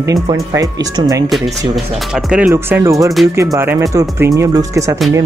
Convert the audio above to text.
19.5:9 के रेशियो के साथ। बात करें looks and overview के बारे में तो प्रीमियम लुक्स के साथ इंडियन।